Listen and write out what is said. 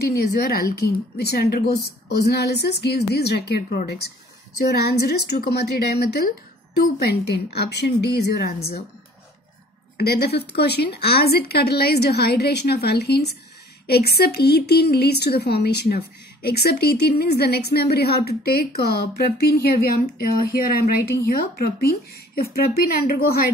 Is your alkene, which undergoes ozonolysis, gives these required products. So your answer is 2,3 dimethyl 2 pentene. Option D is your answer. Then the fifth question, acid catalyzed hydration of alkenes except ethene leads to the formation of. Except ethene means the next member you have to take propene. Here I am writing here propene. If propene undergo